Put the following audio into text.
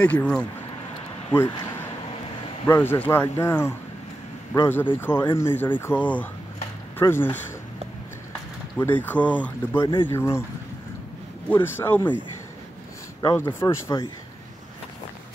Naked room with brothers that's locked down, brothers that they call inmates, that they call prisoners, what they call the butt naked room, with a cellmate. That was the first fight.